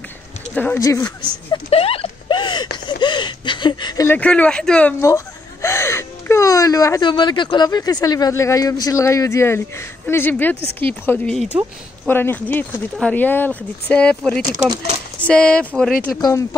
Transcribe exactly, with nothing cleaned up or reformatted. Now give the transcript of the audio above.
تجيبوش الا كل واحد وهمو، كل واحد هما. أنا كنقولها في قيسه لي في هاد les rayons، ماشي ال rayon ديالي. أنا j'aime bien tout ce qui est produit et tout. وراني خديت خديت اريال، خديت سيف، وريت لكم سيف، وريت لكم.